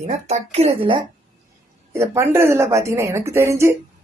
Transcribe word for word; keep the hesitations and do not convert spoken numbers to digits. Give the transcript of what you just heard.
தைக்கிறதுல இதை பண்ணுறதுல பார்த்தீங்கன்னா எனக்கு தெரிஞ்சு.